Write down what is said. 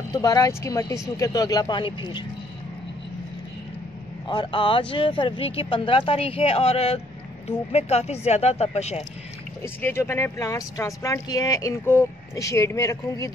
दोबारा इसकी मट्टी सूखे तो अगला पानी फिर। और आज फरवरी की 15 तारीख है और धूप में काफ़ी ज़्यादा तपश है, तो इसलिए जो मैंने प्लांट्स ट्रांसप्लांट किए हैं इनको शेड में रखूँगी।